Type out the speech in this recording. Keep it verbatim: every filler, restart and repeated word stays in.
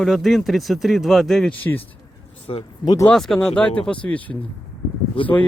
нуль один тридцять три двісті дев'яносто шість. Все. Будь ласка, надайте Чудово. посвідчення. Ви Свої.